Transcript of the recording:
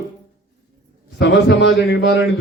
సమాజ నిర్మాణాన్ని.